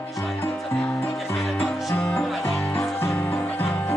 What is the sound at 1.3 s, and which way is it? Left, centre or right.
Music, centre.